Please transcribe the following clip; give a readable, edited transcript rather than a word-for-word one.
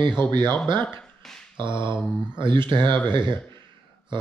Hobie Outback. I used to have a